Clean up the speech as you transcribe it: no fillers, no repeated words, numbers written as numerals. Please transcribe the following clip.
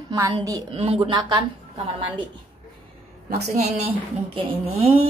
Mandi menggunakan kamar mandi. Maksudnya ini mungkin ini.